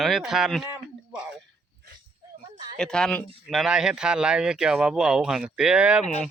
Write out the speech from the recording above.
เฮ็ดทาน เฮ็ดทานนายเฮ็ดทานหลายแม่แก้วว่าบ่เอาหั่นก็เต็ม